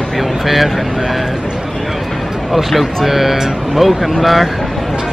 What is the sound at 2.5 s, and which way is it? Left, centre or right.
Speech, centre.